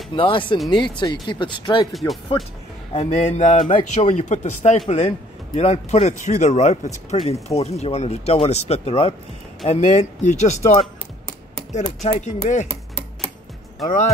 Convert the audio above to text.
Nice and neat, so you keep it straight with your foot, and then make sure when you put the staple in, you don't put it through the rope. It's pretty important. You don't want to split the rope. And then you just start get it taking there. All right.